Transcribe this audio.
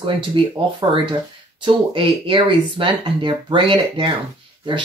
Going to be offered to a Aries man, and they're bringing it down. They're